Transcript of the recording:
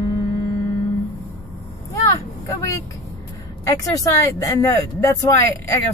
Yeah, good week. Exercise, and that's why I